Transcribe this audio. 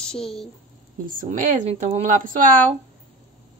Isso mesmo, então vamos lá, pessoal.